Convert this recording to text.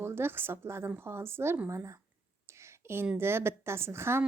Bo'ldi, hisobladim hozir mana. Endi bittasini ham.